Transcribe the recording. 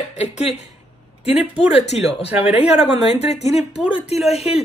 Es que tiene puro estilo. O sea, veréis ahora cuando entre, tiene puro estilo, es él.